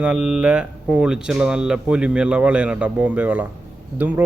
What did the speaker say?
നല്ല പോളിച്ചുള്ള നല്ല പൊലിമയുള്ള വളയാണ് കേട്ടോ ബോംബെ വള. ഇതും.